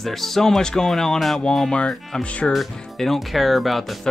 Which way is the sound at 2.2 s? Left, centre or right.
Centre.